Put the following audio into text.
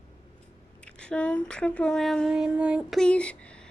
So, I mean, like, please.